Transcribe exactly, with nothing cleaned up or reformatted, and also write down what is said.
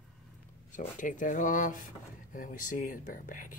So we'll take that off, and then we see his bare back.